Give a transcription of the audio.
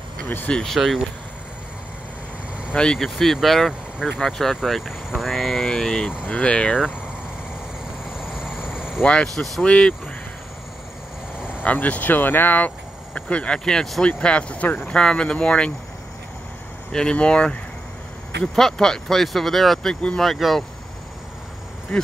Let me see, show you how you can see it better. Here's my truck right there. Wife's asleep. I'm just chilling out. I can't sleep past a certain time in the morning anymore. There's a putt-putt place over there. I think we might go do